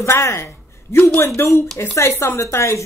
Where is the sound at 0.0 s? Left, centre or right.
Left.